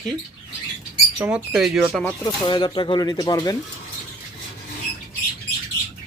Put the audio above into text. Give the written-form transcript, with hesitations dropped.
কি চমৎকার এই জোড়াটা মাত্র 6000 টাকা হলে নিতে পারবেন।